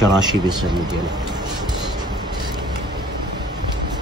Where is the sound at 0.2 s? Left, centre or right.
Centre.